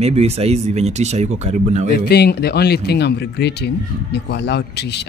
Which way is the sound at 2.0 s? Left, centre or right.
Left.